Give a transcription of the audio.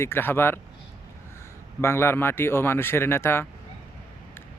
রাহবার, বাংলার মাটি ও মানুষের নেতা।